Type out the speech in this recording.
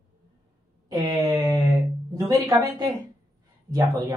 Numéricamente, ya podríamos.